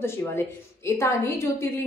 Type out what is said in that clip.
शिवालये। एतानि ज्योतिर्लिंग।